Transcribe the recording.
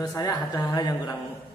Saya ada hal yang kurang.